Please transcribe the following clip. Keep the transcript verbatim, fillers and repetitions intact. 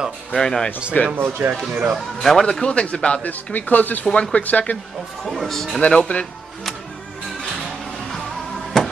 Very nice. I was thinking about jacking it up. Now, one of the cool things about this, can we close this for one quick second? Of course. And then open it?